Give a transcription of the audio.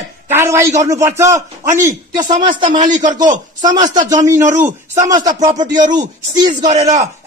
कारवाही गर्नुपर्छ अनि त्यो समस्त मालिकहरूको समस्त जमिनहरू, समस्त प्रपर्टीहरू सिज गरेर।